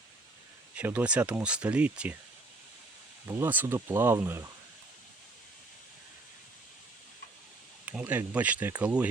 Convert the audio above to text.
Ще в 20 столітті була судоплавною. Але, як бачите, екологія.